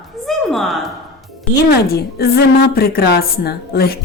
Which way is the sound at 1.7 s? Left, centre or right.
Left.